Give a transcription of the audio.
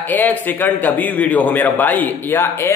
1 second का भी video हो मेरा भाई, या